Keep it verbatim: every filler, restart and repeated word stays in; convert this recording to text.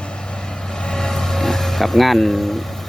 กับงาน